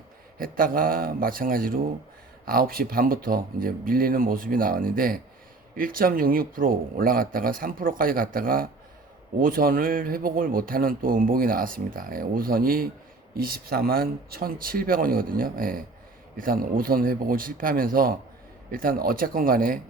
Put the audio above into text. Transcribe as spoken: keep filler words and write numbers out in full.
했다가 마찬가지로 아홉 시 반부터 이제 밀리는 모습이 나왔는데 일 점 육육 퍼센트 올라갔다가 삼 퍼센트까지 갔다가 오선을 회복을 못하는 또 음봉이 나왔습니다. 예, 오선이 이십사만 천칠백 원이거든요. 예, 일단 오선 회복을 실패하면서 일단 어쨌건 간에.